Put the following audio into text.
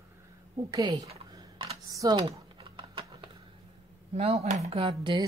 Okay, so now I've got this.